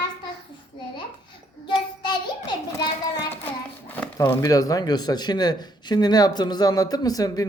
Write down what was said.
Pasta süsleri. Göstereyim mi birazdan arkadaşlar? Tamam, birazdan göster. Şimdi ne yaptığımızı anlatır mısın? Bir